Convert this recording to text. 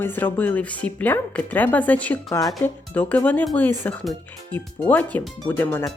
Ми зробили всі плямки, треба зачекати, доки вони висохнуть, і потім будемо.